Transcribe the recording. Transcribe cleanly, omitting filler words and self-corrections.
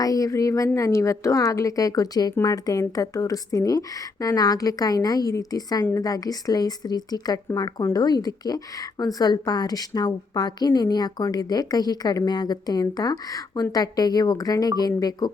Hi everyone, ನಾನಿವತ್ತು ಹಾಗಲಕಾಯಿ ಗೊಜ್ಜು ಹೇಗೆ ಮಾಡಿದೆ ಅಂತ ತೋರಿಸ್ತೀನಿ. ನಾನು ಹಾಗಲಕಾಯಿನ ಈ ರೀತಿ ಸಣ್ಣದಾಗಿ ಸ್ಲೈಸ್ ರೀತಿ ಕಟ್ ಮಾಡಿಕೊಂಡು ಇದಕ್ಕೆ ಒಂದು ಸ್ವಲ್ಪ ಅರಿಶಿನ ಉಪ್ಪಾಕಿ ನೆನೆ ಹಾಕ್ಕೊಂಡಿದ್ದೆ, ಕಹಿ ಕಡಿಮೆ ಆಗುತ್ತೆ ಅಂತ. ಒಂದು ತಟ್ಟೆಗೆ ಒಗ್ಗರಣೆಗೆ ಏನು ಬೇಕು.